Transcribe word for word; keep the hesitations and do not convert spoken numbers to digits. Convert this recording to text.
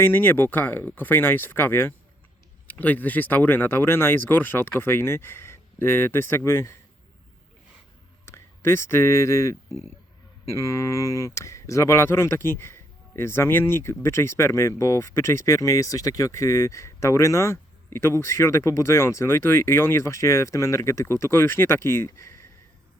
Nie, bo ka- kofeina jest w kawie. To też jest tauryna. Tauryna jest gorsza od kofeiny. Y, To jest jakby... To jest y, mm, z laboratorium taki zamiennik byczej spermy, bo w byczej spermie jest coś takiego jak y, tauryna i to był środek pobudzający. No i to i on jest właśnie w tym energetyku, tylko już nie taki.